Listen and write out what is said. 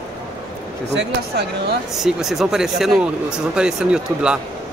Segue no Instagram lá. Sim, vocês vão aparecer no YouTube lá.